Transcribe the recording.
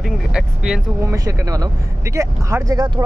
Experience है वो मैं शेयर करने वाला हूँ। देखिए हर जगह थोड़ा।